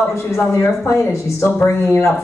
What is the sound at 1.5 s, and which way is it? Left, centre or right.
Speech, left.